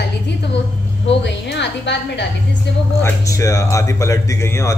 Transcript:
डाली थी तो वो हो गई हैं, आधी बाद में डाली थी इसलिए वो हो रही है। अच्छा, आधी पलट दी गई हैं।